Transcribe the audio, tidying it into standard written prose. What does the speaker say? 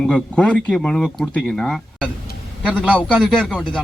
உங்க கோரிக்கை மனுவை கொடுத்தீங்கன்னா தெரிஞ்சுங்களா? உட்காந்துட்டே இருக்க வேண்டியதான்.